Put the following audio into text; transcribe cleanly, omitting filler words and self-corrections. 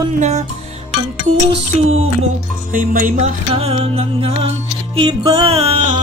Na ang puso mo ay may mahal na ngang iba.